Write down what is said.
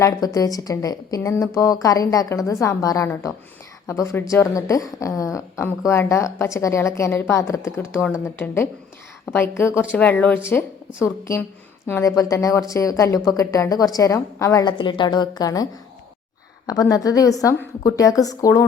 അടുപ്പത്ത് വെച്ചിട്ടുണ്ട്. പിന്നെ ഇന്നിപ്പോൾ കറി ഉണ്ടാക്കണത് സാമ്പാറാണ് കേട്ടോ. അപ്പോൾ ഫ്രിഡ്ജ് തുറന്നിട്ട് നമുക്ക് വേണ്ട പച്ചക്കറികളൊക്കെ ഞാനൊരു പാത്രത്തിൽ എടുത്തു കൊണ്ടുവന്നിട്ടുണ്ട്. അപ്പോൾ അതിക്ക് കുറച്ച് വെള്ളം ഒഴിച്ച് സുർക്കിയും അതേപോലെ തന്നെ കുറച്ച് കല്ലുപ്പൊക്കെ ഇട്ടുകൊണ്ട് കുറച്ച് നേരം ആ വെള്ളത്തിലിട്ട് അവിടെ വെക്കുകയാണ്. അപ്പോൾ ഇന്നത്തെ ദിവസം കുട്ടികൾക്ക് സ്കൂളും.